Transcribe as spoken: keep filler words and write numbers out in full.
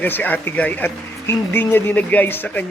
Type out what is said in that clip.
Si Ate Guy at hindi niya dinagay sa kanya.